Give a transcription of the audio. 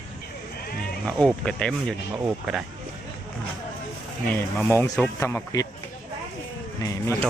นี่มาโอบก็เต็มอยู่นี่มาโอบก็ได้ นี่มะม่วงสุกธรรมควิด นี่มี